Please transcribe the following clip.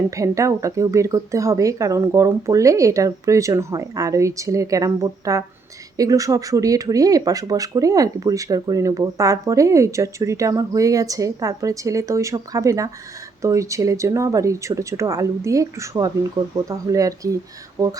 ফ্যানটা ওটাকেও বের করতে হবে, কারণ গরম পড়লে এটার প্রয়োজন হয়। আর ওই ছেলের ক্যারাম বোর্ডটা এগুলো সব সরিয়ে ঠরিয়ে এপাশ ওপাশ করে আর কি পরিষ্কার করে নেব। তারপরে ওই চচ্চড়িটা আমার হয়ে গেছে। তারপরে ছেলে তো ওই সব খাবে না, তো ওই ছেলের জন্য আবার এই ছোটো ছোটো আলু দিয়ে একটু সোয়াবিন করব, তাহলে আর কি ওর।